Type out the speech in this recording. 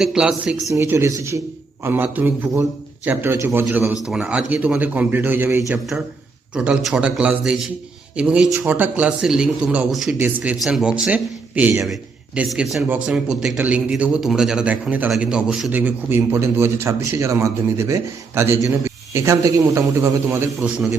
Class 6 নিয়ে চলে এসেছি আর মাধ্যমিক ভূগোল চ্যাপ্টার হচ্ছে বর্জ্য ব্যবস্থাপনা। আজকে তোমাদের কমপ্লিট হয়ে যাবে এই চ্যাপ্টার। টোটাল 6টা ক্লাস দিয়েছি এবং এই 6টা ক্লাসের লিঙ্ক তোমরা অবশ্যই ডেসক্রিপশান বক্সে পেয়ে যাবে। ডেসক্রিপশান বক্সে আমি প্রত্যেকটা লিঙ্ক দিয়ে দেবো, তোমরা যারা দেখোনি তারা কিন্তু অবশ্যই দেখবে, খুব ইম্পর্টেন্ট। 2026-এ যারা মাধ্যমিক দেবে তাদের জন্য এখান থেকে মোটামুটিভাবে তোমাদের প্রশ্ন।